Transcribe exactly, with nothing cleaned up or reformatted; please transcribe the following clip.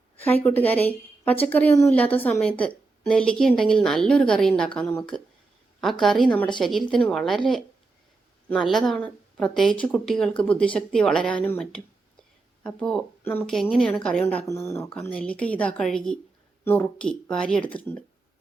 Hi കൂട്ടുകാരെ, പച്ചക്കറിയൊന്നും ഇല്ലാത്ത സമയത്ത് നെല്ലിക്ക ഉണ്ടെങ്കിൽ നല്ലൊരു കറി ഉണ്ടാക്കാം നമുക്ക്. ആ കറി നമ്മുടെ ശരീരത്തിന് വളരെ നല്ലതാണ്, പ്രത്യേകിച്ച് കുട്ടികൾക്ക് ബുദ്ധിശക്തി വളരാനും മറ്റും. അപ്പോൾ നമുക്ക് എങ്ങനെയാണ് കറി ഉണ്ടാക്കുന്നത് നോക്കാം. നെല്ലിക്ക ഇതാ കഴുകി നുറുക്കി വാരിയെടുത്തിട്ടുണ്ട്.